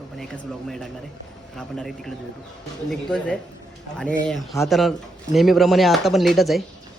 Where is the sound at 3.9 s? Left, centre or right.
Centre.